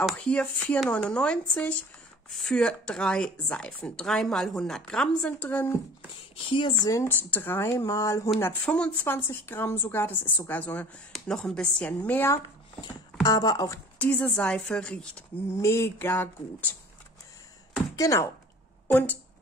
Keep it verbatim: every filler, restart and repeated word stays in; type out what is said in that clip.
Auch hier vier neunundneunzig für drei Seifen. drei mal hundert Gramm sind drin. Hier sind drei mal hundertfünfundzwanzig Gramm sogar. Das ist sogar so noch ein bisschen mehr. Aber auch diese Seife riecht mega gut. Genau. Und